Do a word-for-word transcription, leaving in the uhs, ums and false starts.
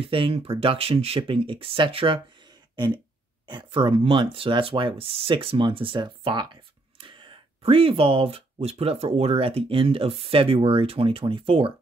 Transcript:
Everything, production, shipping, et cetera, and for a month. So that's why it was six months instead of five. Pre-Evolved was put up for order at the end of February twenty twenty-four.